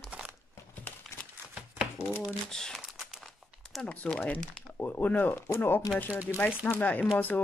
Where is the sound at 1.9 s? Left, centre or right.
Left.